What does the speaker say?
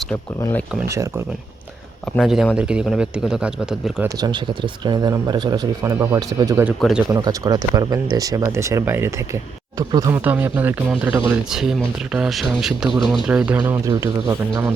Subscribe করবেন, like, comment, share করবেন। আপনারা যদি আমাদেরকে দিয়ে কোনো ব্যক্তিগত কাজ বা তদবির করাতে চান, সেক্ষেত্রে স্ক্রিনে দেওয়া নম্বরে সরাসরি ফোনে বা হোয়াটসঅ্যাপে যোগাযোগ করে যে কোনো কাজ করাতে পারবেন দেশে বা দেশের বাইরে থেকে। তো প্রথমত আমি আপনাদেরকে মন্ত্রটা বলে দিচ্ছি। মন্ত্রটা স্বয়ংসিদ্ধ গুরু মন্ত্র। এই ধরনের মন্ত্র ইউটিউবে পাবেন না।